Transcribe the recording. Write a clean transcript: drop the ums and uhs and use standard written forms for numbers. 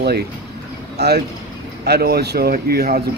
I don't want to show you how to.